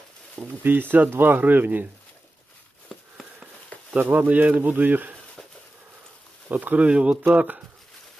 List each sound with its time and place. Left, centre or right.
0.3 s speech: right
3.9 s speech: right
6.5 s speech: right